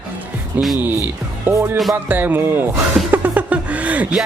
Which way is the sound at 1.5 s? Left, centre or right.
Right.